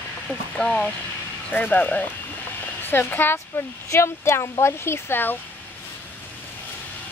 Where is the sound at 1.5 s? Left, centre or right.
Left.